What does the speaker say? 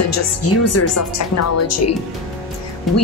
Than just users of technology. We